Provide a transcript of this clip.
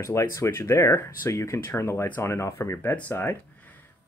There's a light switch there, so you can turn the lights on and off from your bedside.